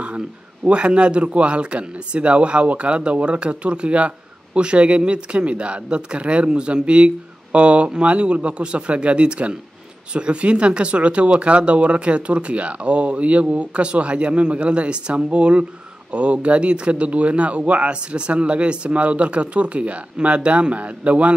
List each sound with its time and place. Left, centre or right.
0.7 s speech: right